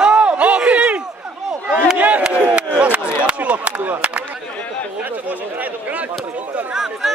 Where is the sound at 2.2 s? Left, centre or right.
Right.